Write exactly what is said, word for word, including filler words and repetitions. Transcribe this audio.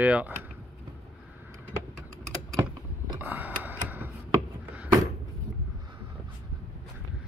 Yeah.